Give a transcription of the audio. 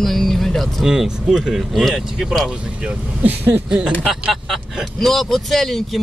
Не годятся. Вкусный. Ні, тільки брагу з них делать. Ну, а по целеньким.